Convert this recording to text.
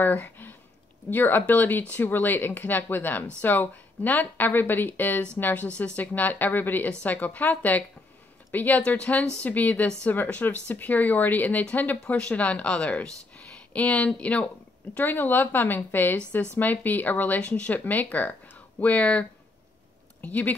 Your ability to relate and connect with them. So not everybody is narcissistic, not everybody is psychopathic, but yet there tends to be this sort of superiority, and they tend to push it on others. And, you know, during the love bombing phase, this might be a relationship maker where you